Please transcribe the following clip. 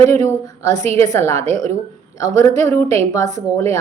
ഇവരൊരു സീരിയസ് അല്ലാതെ ഒരു വെറുതെ ഒരു ടൈം പാസ് പോലെ.